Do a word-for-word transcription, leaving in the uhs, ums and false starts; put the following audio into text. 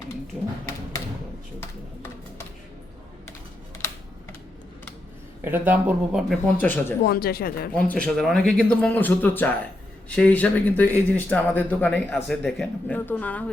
Into এক লক্ষ চোদ্দ হাজার বারোশো। এটার দাম পড়বো আপনি পঞ্চাশ হাজার। পঞ্চাশ হাজার। পঞ্চাশ হাজার। অনেকে কিন্তু মঙ্গলসূত্র চায়, সেই হিসাবে কিন্তু এই জিনিসটা আমাদের দোকানেই আছে, দেখেন আপনি। নতুন আনা।